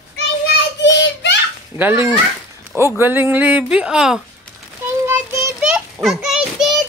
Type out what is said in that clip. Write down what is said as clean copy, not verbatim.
Galing. Oh, galing Libby ah. Oh.